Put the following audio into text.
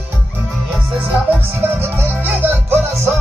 Y esa es la música que te llega al corazón.